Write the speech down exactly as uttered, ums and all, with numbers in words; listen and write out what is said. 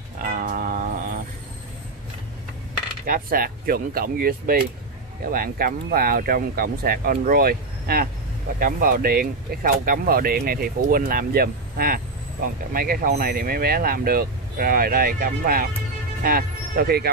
À, cáp sạc chuẩn cổng u ét bê, các bạn cắm vào trong cổng sạc Android ha, và cắm vào điện. Cái khâu cắm vào điện này thì phụ huynh làm giùm ha, còn mấy cái khâu này thì mấy bé làm được. Rồi đây cắm vào ha. Sau khi cắm